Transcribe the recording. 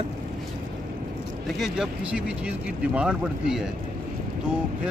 देखिए, जब किसी भी चीज़ की डिमांड बढ़ती है तो फिर।